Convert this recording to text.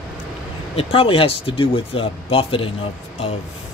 It probably has to do with buffeting of